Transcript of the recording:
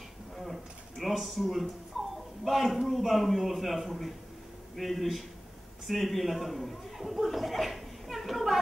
Rosszul, bár próbálom jól felfogni. Végül is szép életem volt. Gulliver, nem próbál.